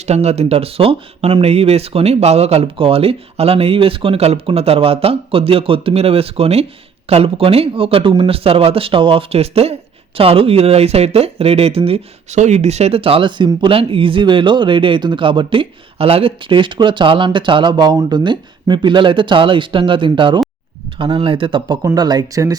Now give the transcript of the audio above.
ఇష్టంగా తింటారు. సో మనం నెయ్యి వేసుకొని బాగా కలుపుకోవాలి. అలా నెయ్యి వేసుకొని కలుపుకున్న తర్వాత కొద్దిగా కొత్తిమీర వేసుకొని కలుపుకొని ఒక 2 మినిట్స్ తర్వాత స్టవ్ ఆఫ్ చేస్తే చాలు, ఈ రైస్ అయితే రెడీ అవుతుంది. సో ఈ డిష్ అయితే చాలా simple and easy వేలో రెడీ అవుతుంది కాబట్టి, అలాగే టేస్ట్ కూడా చాలా అంటే చాలా బాగుంటుంది. మీ పిల్లలు అయితే చాలా ఇష్టంగా తింటారు. ఛానల్ని అయితే తప్పకుండా లైక్ చేయండి.